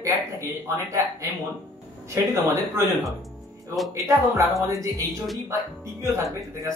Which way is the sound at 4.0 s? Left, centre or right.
Right.